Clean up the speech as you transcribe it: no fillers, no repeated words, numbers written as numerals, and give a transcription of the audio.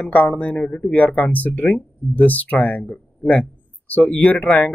കാണുന്നതിന് വേണ്ടിയിട്ട് we are considering this triangle, അല്ലേ? സോ ഈ ഒരു ട്രയാങ്കിൾ.